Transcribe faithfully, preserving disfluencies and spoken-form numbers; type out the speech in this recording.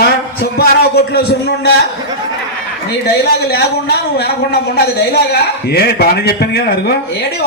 సుబ్బారావు కొట్లో సున్నుండా. నీ డైలాగ్ లేకుండా నువ్వు వినకుండా ఉండ, అది డైలాగా? ఏ బాగానే చెప్పాను కదా, అరుగో. ఏడి.